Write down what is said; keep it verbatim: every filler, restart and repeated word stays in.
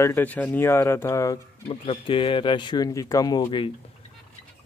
Result अच्छा नहीं आ रहा था, मतलब कि रेशियो इनकी कम हो गई।